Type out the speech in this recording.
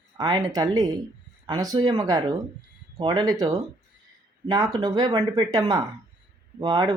ఆయన తల్లి అనసూయమ్మ గారు కోడలితో, నాకు నువ్వే వండి పెట్టమ్మా, వాడు.